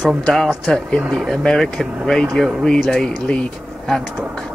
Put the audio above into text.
From data in the American Radio Relay League Handbook.